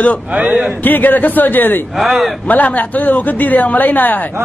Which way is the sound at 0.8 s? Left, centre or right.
Left.